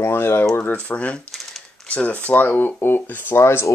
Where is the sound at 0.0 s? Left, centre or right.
Left.